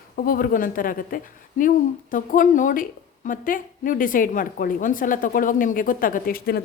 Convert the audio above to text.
ಒಬ್ಬೊಬ್ರಿಗೆ ಒಂದೊಂದು ಥರ ಆಗುತ್ತೆ. ನೀವು ತಗೊಂಡು ನೋಡಿ ಮತ್ತು ನೀವು ಡಿಸೈಡ್ ಮಾಡ್ಕೊಳ್ಳಿ. ಒಂದು ಸಲ ತೊಗೊಳ್ಳುವಾಗ ನಿಮಗೆ ಗೊತ್ತಾಗುತ್ತೆ ಎಷ್ಟು ದಿನದ.